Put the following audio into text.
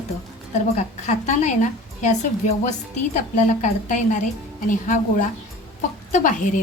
तर बघा, खाताना आहे ना हे असं व्यवस्थित आपल्याला काढता येणार आहे आणि हा गोळा फक्त बाहेर.